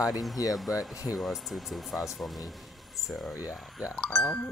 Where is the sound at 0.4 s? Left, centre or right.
Left.